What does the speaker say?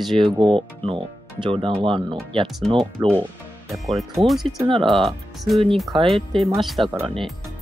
85のジョーダン1のやつのロー。いや、これ当日なら普通に買えてましたからね。